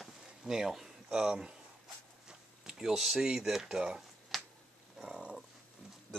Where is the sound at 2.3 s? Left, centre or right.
Centre.